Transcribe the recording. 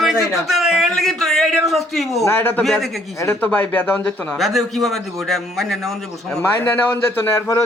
এর লাগি তো এইটারও শাস্তি হইব। না, এটা তো মেয়ে দেখে কি? এটা তো ভাই বেদান যেত না। বেদে কিভাবে দিব? এটা মাইনে নেওয়া যাবো সমাজে। মাইনে নেওয়ান যেত না, এরপরে।